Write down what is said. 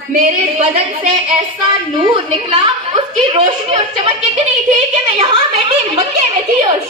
मेरे बदन से ऐसा नूर निकला, उसकी रोशनी और चमक इतनी थी कि मैं यहाँ बैठी मक्के में थी और।